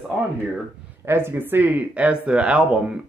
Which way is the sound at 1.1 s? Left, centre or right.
Right.